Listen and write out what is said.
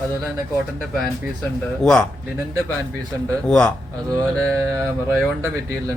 അതുപോലെ തന്നെ കോട്ടന്റെ pan piece ഉണ്ട്, ലിനന്റെ പാൻ പീസ് ഉണ്ട്, അതുപോലെ റയോണിന്റെ മെറ്റീരിയൽ.